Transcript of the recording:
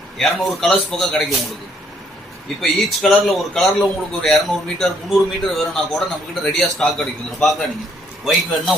200 colours பக்கம் கிடைக்கும் உங்களுக்கு. இப்போ ஈச் கலர்ல ஒரு கலர்ல உங்களுக்கு ஒரு 200 மீட்டர் 300 மீட்டர் வேணும்னா கூட நம்ம கிட்ட ரெடியா ஸ்டாக் கிடைக்கும். இதுல பார்க்கலாம் நீங்க. ஒயிட் வேணும்னா.